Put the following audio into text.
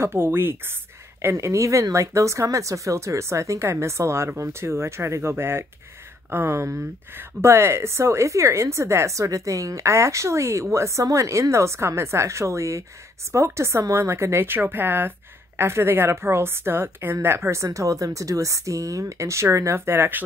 Couple weeks. And even like those comments are filtered, so I think I miss a lot of them too. I try to go back. But so if you're into that sort of thing, I actually, someone in those comments actually spoke to someone like a naturopath after they got a pearl stuck, and that person told them to do a steam, and sure enough, that actually